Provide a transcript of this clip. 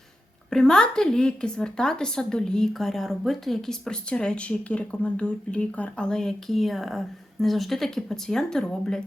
Приймати ліки, звертатися до лікаря, робити якісь прості речі, які рекомендують лікар, але які не завжди такі пацієнти роблять.